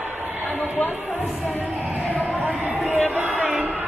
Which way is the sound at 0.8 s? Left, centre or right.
Left.